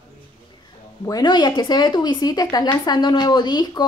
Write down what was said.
Bueno, ¿y a qué se ve tu visita? ¿Estás lanzando nuevo disco?